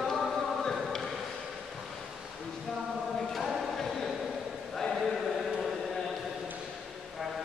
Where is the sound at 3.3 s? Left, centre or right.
Centre.